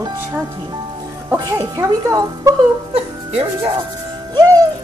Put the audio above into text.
Chunky. Okay, here we go. Woohoo! Here we go. Yay!